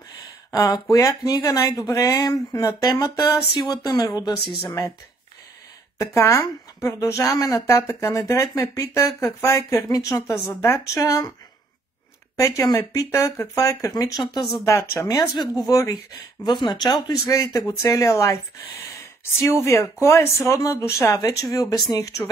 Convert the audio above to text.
Коя книга най-добре е на темата Силата на рода си вземете. Така, продължаваме нататък. Недрет ме пита каква е кармичната задача. Петя ме пита каква е кармичната задача. Ами аз ви отговорих в началото, изгледайте го целия лайф. Силвия, кой е сродна душа? Вече ви обясних. Човек.